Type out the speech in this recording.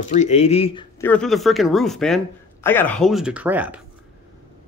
380. They were through the freaking roof, man. I got hosed to crap.